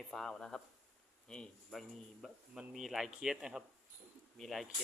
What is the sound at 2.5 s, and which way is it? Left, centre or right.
Speech, centre.